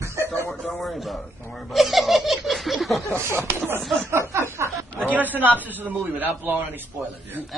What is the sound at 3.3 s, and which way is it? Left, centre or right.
A man's voice, right.